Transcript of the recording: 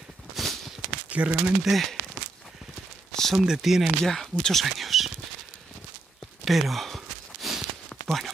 Que realmente son de tienen ya muchos años. Pero bueno.